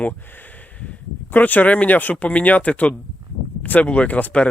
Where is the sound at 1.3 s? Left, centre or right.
Left.